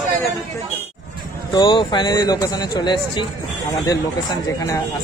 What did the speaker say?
তো ফাইনালি লোকেশনে চলে এসেছি, আমাদের লোকেশন যেখানে।